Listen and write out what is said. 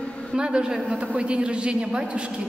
Надо же, на такой день рождения батюшки.